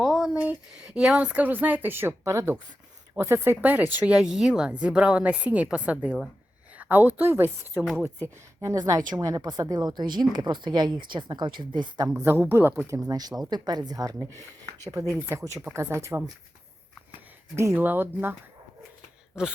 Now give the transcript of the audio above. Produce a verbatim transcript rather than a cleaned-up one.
І я вам скажу, знаєте що, парадокс. Оце цей перець, що я їла, зібрала насіння і посадила. А отой весь в цьому році, я не знаю, чому я не посадила отой жінки, просто я їх, чесно кажучи, десь там загубила, потім знайшла. Отой перець гарний. Ще подивіться, хочу показати вам. Біла одна.